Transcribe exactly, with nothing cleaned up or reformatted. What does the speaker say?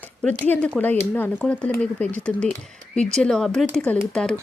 వృత్తి యందు కూడా ఎన్నో అనుకూలతలు మీకు పెంచుతుంది. విద్యలో అభివృద్ధి కలుగుతారు.